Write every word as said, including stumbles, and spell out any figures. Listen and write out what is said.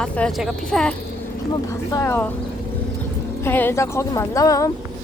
봤어요. 제가 피사 한번 봤어요. 네, 일단 거기 만나면.